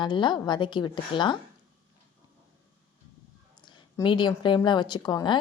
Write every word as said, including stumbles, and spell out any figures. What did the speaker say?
நல்லா வதக்கி விட்டுக்கலாம். மீடியம் ஃப்ளேமில் வச்சுக்கோங்க.